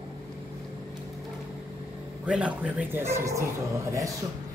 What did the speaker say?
Quella a cui avete assistito adesso